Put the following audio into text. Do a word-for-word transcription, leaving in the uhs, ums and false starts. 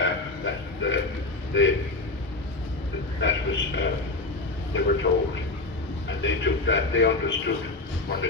Uh, that the, the, that was uh, they were told, and they took that, they understood what